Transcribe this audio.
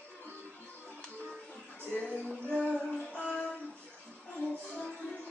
简单爱。